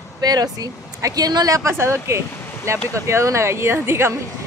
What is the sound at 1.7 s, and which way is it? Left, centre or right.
Speech, right.